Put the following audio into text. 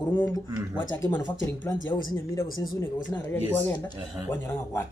Korwa ng'umbu, gwachaka emanufacturing plant yago gose Nyamira gose Suneka gose nararia aria kwagenda, kwanyora ng'a.